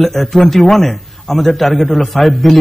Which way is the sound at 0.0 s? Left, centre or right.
Centre.